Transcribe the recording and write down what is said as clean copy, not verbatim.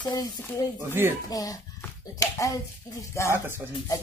Ô, Vitor. Ah, tá se fazendo.